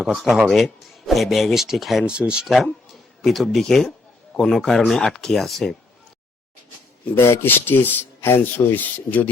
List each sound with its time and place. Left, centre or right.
0.2 s speech: centre
3.2 s speech: centre
7.2 s speech: left
7.4 s speech: left